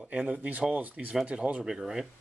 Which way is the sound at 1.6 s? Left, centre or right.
Centre.